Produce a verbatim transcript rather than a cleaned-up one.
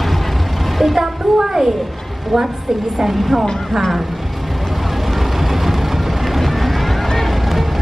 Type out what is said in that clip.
ติดตามด้วยวัดศรีแสงทองค่ะ